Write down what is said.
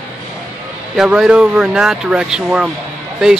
Yeah, right over in that direction where I'm facing.